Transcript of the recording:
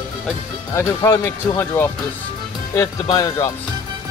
I could probably make 200 off this if the miner drops.